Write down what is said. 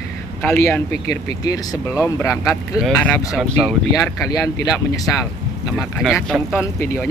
Kalian pikir-pikir sebelum berangkat ke Arab Saudi, biar kalian tidak menyesal. Nah, makanya tonton videonya.